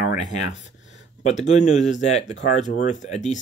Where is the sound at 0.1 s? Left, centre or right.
Left.